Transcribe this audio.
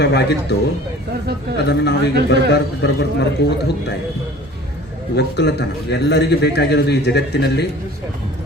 ಆಗಿತ್ತು. ಅದನ್ನು ನಾವೀಗ ಬರ್ಬರ್ತ ಬರ್ಬರ್ತ ಮರ್ಕೋತ ಹೋಗ್ತಾ ಇದ್ದೀವಿ. ಒಕ್ಕಲತನ ಎಲ್ಲರಿಗೂ ಬೇಕಾಗಿರೋದು ಈ ಜಗತ್ತಿನಲ್ಲಿ.